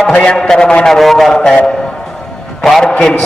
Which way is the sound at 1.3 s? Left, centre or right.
Centre.